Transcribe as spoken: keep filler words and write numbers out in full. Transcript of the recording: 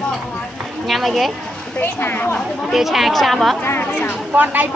ញ៉ាំអីគេ? ទាឆា ទាឆាខ្ចប់ហ៎? ចាខ្ចប់គាត់ដៃ។